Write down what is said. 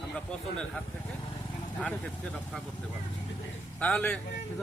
আমরা পচনের হাত থেকে ধান ক্ষেতকে রক্ষা করতে পারছি। তাহলে।